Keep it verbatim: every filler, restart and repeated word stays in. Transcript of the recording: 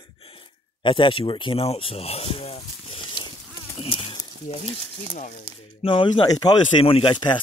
That's actually where it came out, so. Yeah. Yeah, he's he's not very big. No, he's not. It's probably the same one you guys passed.